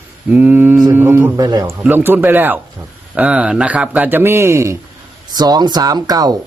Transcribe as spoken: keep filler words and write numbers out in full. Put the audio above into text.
อืม ซึ่งลงทุนไปแล้วครับ ลงทุนไปแล้ว ครับ เออนะครับก็จะมีสองสามเก้า